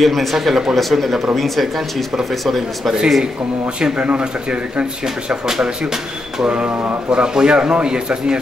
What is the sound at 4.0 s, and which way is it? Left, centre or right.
Speech, right.